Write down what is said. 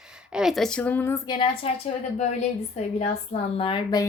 Evet, açılımınız genel çerçevede böyleydi sevgili aslanlar.